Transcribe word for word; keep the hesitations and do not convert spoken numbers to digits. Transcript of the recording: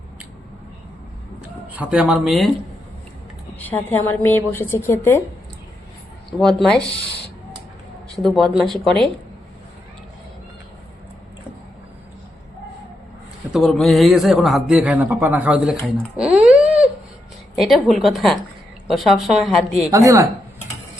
সাথে আমার মেয়ে। সাথে আমার মেয়ে বসেছে খেতে। বদমাইশ, শুধু বদমাশি করে। এত বড় মেয়ে হয়ে গেছে, এখন হাত দিয়ে খায় না, পাপা না খাওয়া দিলে খায় না। উম, এটা ভুল কথা, ও সব সময় হাত দিয়ে খায়। হাত দিয়ে না।